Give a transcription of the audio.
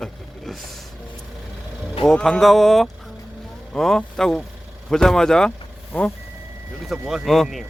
반가워. 딱 보자마자. 여기서 뭐 하세요, 형님?